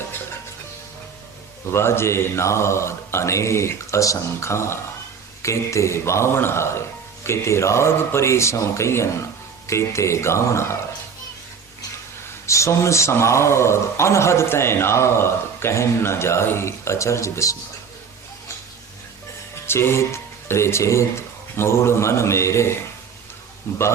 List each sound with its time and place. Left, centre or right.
1.7 s a man's voice: left
12.5 s a man's voice: left
19.6 s a man's voice: left